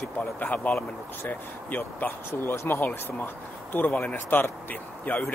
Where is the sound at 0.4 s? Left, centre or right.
Left.